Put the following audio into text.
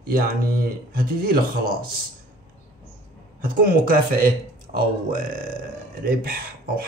يعني هتدي لك خلاص، هتكون مكافأة أو ربح أو.